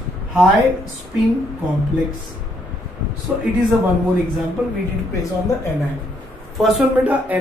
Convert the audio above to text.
High spin complex. So it is a one more example we did based on the anion. First one beta.